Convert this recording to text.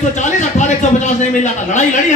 140, 18 150 नहीं मिल रहा था। लड़ाई लड़ी।